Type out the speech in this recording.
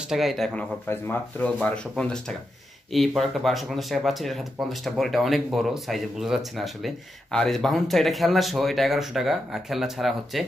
টাকা, এটা এখন অফার প্রাইস মাত্র 1250 টাকা। এই প্রোডাক্টটা 1250 টাকা পাচ্ছেন। এটার সাথে 50টা বড়, এটা অনেক বড় সাইজে বোঝা যাচ্ছে না আসলে। আর এই বাহুনটা এটা খেলনা সহ, এটা 1100 টাকা, আর খেলনা ছাড়া হচ্ছে।